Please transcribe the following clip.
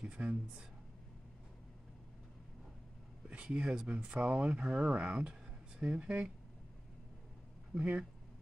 Defends. But he has been following her around, saying, hey, I'm here.